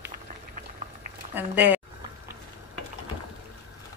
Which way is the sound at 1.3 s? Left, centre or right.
Centre.